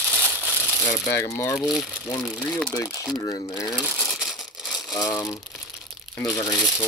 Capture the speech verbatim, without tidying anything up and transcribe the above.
Got a bag of marbles, one real big shooter in there. Um, and those are gonna get sold.